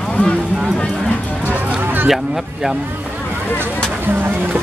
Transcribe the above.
ยำครับยำ